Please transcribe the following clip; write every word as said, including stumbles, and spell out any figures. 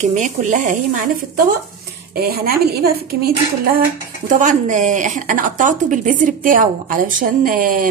الكمية كلها اهي معانا في الطبق. آه هنعمل إيه بقى في الكمية دي كلها؟ وطبعا آه إحنا أنا قطعته بالبذر بتاعه علشان آه.